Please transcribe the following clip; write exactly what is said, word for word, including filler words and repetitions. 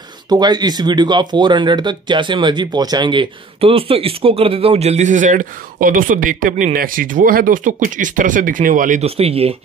तो गाइस इस वीडियो को आप चार सौ तक जैसे मर्जी पहुंचाएंगे। तो दोस्तों इसको कर देता हूँ जल्दी से साइड और दोस्तों देखते हैं अपनी नेक्स्ट चीज, वो है दोस्तों कुछ इस तरह से दिखने वाली दोस्तों ये।